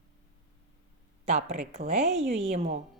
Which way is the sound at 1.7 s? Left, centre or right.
Right.